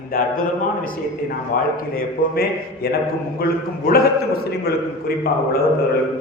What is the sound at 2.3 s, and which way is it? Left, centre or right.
Speech, left.